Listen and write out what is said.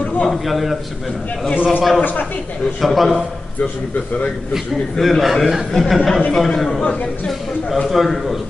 Οπότε διαλέγατε σε μένα. Αλλά εγώ θα πάρω. Ποιος είναι η πεθερά και ποιος είναι η Έλα, ναι. Αυτό ακριβώς. Αυτό ακριβώς.